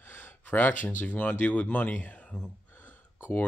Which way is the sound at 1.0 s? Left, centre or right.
Left.